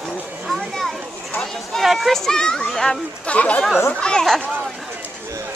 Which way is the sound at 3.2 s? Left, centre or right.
Left.